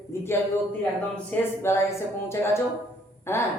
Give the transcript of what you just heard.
দ্বিতীয় বিভক্তির একদম শেষ বেলায় এসে পৌঁছে গেছো। হ্যাঁ।